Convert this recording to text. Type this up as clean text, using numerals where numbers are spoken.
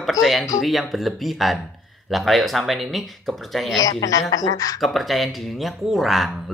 Kepercayaan diri yang berlebihan. Lah, kayak sampean ini kepercayaan dirinya kurang.